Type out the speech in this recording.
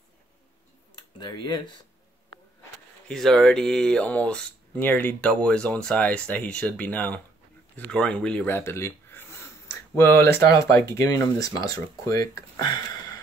There he is. He's already almost nearly double his own size that he should be now. He's growing really rapidly. Well, let's start off by giving him this mouse real quick.